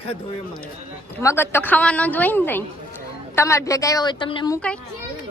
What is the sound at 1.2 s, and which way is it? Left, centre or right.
A woman's voice, centre.